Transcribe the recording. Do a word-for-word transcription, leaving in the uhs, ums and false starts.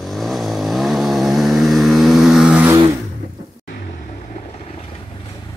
(no speech)